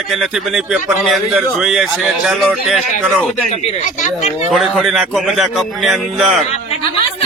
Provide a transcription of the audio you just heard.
કે નથી બની પેપરની અંદર જોઈએ છે. ચાલો, ટેસ્ટ કરો. થોડી થોડી નાખો બધા કપની અંદર.